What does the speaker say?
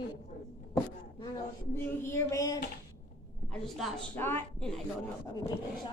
I don't know what to do here, man. I just got shot, and I don't know if I'm gonna get shot.